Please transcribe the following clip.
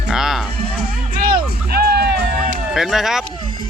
เห็นไหมครับ